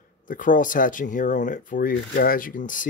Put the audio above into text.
The cross hatching here on it for you guys. You can see.